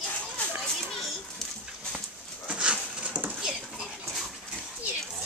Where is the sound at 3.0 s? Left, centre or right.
Right.